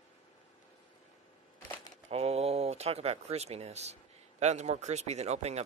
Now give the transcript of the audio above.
Oh, talk about crispiness. That one's more crispy than opening up.